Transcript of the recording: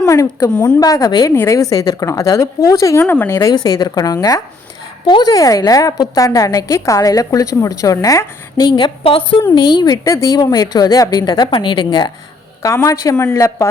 மணிக்கு முன்பாகவே நிறைவு செய்திருக்கணும். அதாவது பூஜையும் நம்ம நிறைவு செய்திருக்கணுங்க. பூஜை அறையில் புத்தாண்டு அன்னைக்கு காலையில் குளிச்சு முடித்தோடனே நீங்கள் பசு நெய் விட்டு தீபம் ஏற்றுவது அப்படின்றத பண்ணிடுங்க. காமாட்சி அம்மனில்.